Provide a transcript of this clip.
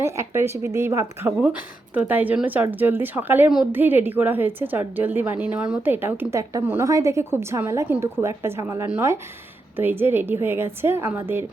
একটা রেসিপি দিয়েই ভাত খাবো, তো তাই জন্য চটজলদি সকালের মধ্যেই রেডি করা হয়েছে, চটজলদি বানিয়ে নেওয়ার মতো। এটাও কিন্তু একটা মনে হয় দেখে খুব ঝামেলা, কিন্তু খুব একটা ঝামেলা নয়। তো এই যে রেডি হয়ে গেছে আমাদের।